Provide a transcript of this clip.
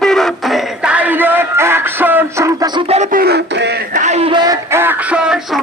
বিরুদ্ধে direct action, সন্ত্রাসীদের বিরুদ্ধে ডাইরেক্ট অ্যাকশন।